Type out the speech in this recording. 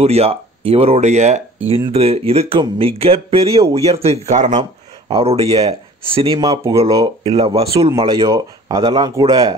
சூர்யா இவருடைய இன்று இருக்கும் மிகப்பெரிய உயரத்துக்கு காரணம் அவருடைய சினிமா புகழோ இல்லை வசூல் மலையோ அதெல்லாம் கூட.